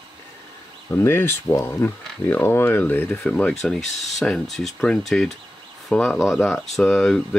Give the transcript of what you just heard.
And this one, the eyelid, if it makes any sense, is printed flat like that, so